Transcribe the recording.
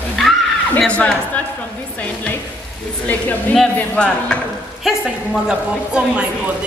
Make sure you start from this side, like it's like you're bringing them to you. Hesa kumwaga pop. Oh my God.